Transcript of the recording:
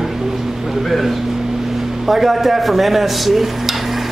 For the beds. I got that from MSC.